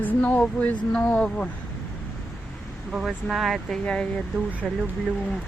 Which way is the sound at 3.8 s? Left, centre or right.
Centre.